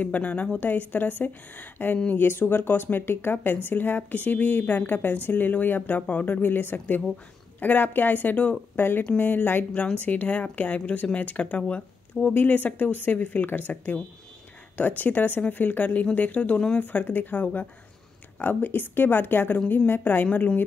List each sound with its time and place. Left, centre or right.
0.0 s a woman's voice: left
8.7 s a woman's voice: left; by 12.4 s centre
12.4 s a woman's voice: left
16.8 s a woman's voice: left